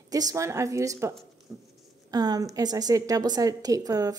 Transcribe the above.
This one I've used, but as I said, double-sided tape for